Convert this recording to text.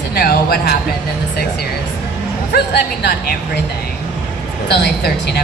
To know what happened in the 6 years. First, I mean, not everything. It's only 13.